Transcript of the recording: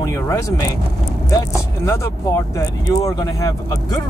On your resume, that's another part that you are going to have a good